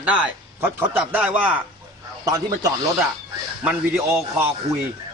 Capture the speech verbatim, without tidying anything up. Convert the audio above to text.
ได้เขาเขาจับได้ว่า ตอนที่มันจอดรถอ่ะ มันวิดีโอคอลคุย